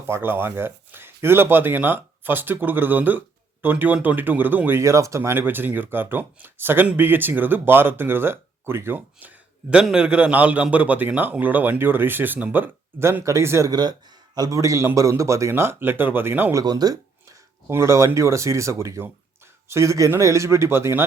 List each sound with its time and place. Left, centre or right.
0.1 s speech: right
4.8 s speech: right
9.9 s speech: centre; by 13.7 s right
13.7 s speech: right
14.3 s speech: right
16.6 s a sound: right
17.7 s speech: right